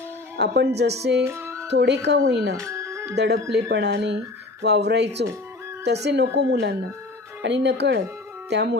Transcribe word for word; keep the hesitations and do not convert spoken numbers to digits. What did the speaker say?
आपण जसे थोडे का होईना दडपलेपणाने वावरायचो तसे नको मुलांना. आणि नकळत त्यामुळे.